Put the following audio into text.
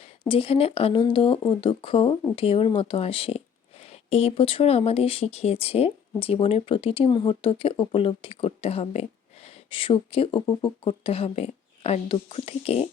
যেখানে আনন্দ ও দুঃখ ঢেউয়ের মতো আসে। এই বছর আমাদের শিখিয়েছে জীবনের প্রতিটি মুহূর্তকে উপলব্ধি করতে হবে, সুখকে উপভোগ করতে হবে আর দুঃখ থেকে।